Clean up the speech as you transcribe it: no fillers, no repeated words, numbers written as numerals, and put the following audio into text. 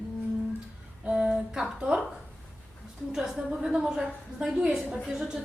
Kaptorg współczesne, bo wiadomo, że jak znajduje się takie rzeczy,